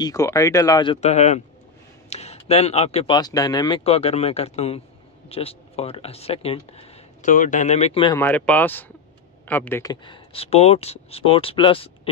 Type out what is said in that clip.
Eco idol आ जाता है। Then आपके पास डायनामिक को अगर मैं करता हूँ just for a second, तो डायनामिक में हमारे पास आप देखें sports, sports plus.